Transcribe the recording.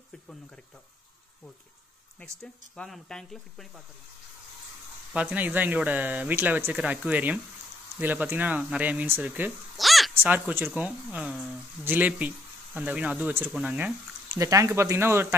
Fit பண்ணணும் கரெக்டாக. Okay, next வாங்க நம்ம டேங்க்கில் ஃபிட் பண்ணி பார்த்துடலாம். பார்த்தீங்கன்னா இதுதான் எங்களோட வீட்டில் வச்சுருக்கிற அக்வேரியம். இதில் பார்த்தீங்கன்னா நிறைய மீன்ஸ் இருக்குது. ஷார்க் வச்சுருக்கோம், ஜிலேபி அந்த மீன் அது வச்சுருக்கோம் நாங்கள். இந்த டேங்க் பார்த்தீங்கன்னா ஒரு